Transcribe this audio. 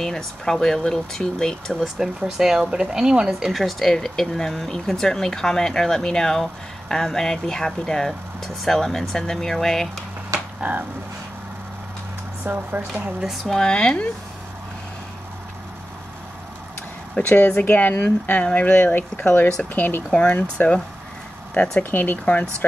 It's probably a little too late to list them for sale, but if anyone is interested in them, you can certainly comment or let me know, and I'd be happy to sell them and send them your way. So first I have this one, which is, again, I really like the colors of candy corn, so that's a candy corn stripe.